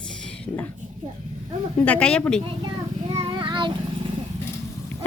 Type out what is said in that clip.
இந்தா. இந்த கையை பிடி.